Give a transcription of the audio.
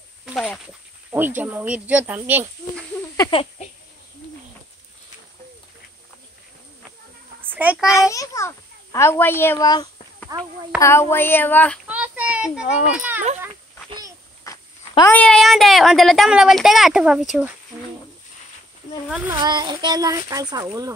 Vaya pues. Uy, ya me voy a ir yo también. Se cae. Agua lleva. Agua lleva. José, no. Vamos a ir allá donde le damos la vuelta al gato, papi chulo. Mejor no, es que no se cansa uno.